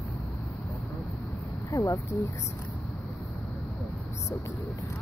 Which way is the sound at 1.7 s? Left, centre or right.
Left.